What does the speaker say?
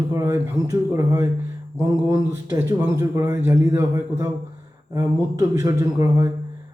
করা হয়, ভাঙচুর করা হয়, বঙ্গবন্ধু স্ট্যাচু ভাঙচুর করা হয়, জ্বালিয়ে দেওয়া হয়, কোথাও মূত্র বিসর্জন করা হয়।